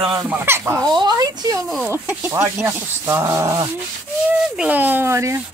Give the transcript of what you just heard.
Mal acabado. Corre, tio Lu. Pode me assustar. Glória.